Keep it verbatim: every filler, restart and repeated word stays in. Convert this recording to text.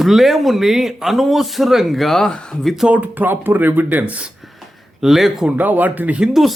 బ్లేమ్ని అనవసరంగా, without proper evidence లేకుండా వాటిని హిందూ.